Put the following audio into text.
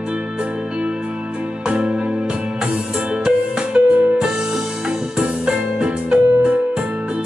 (no speech)